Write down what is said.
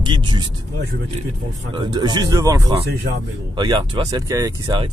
Guide juste. Ouais, je vais mettre le pied devant le frein. Juste devant le frein. On sait jamais, gros. Regarde, tu vois, c'est elle qui s'est arrêtée.